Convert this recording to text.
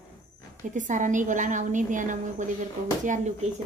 କେତେ ସାରା ନେଇଗଲାନ, ଆଉ ନେଇ ଦିଆନ ମୁଇଁ ବୋଲିକରି କହୁଛେ, ଆର୍ ଲୁକେଇଛେ।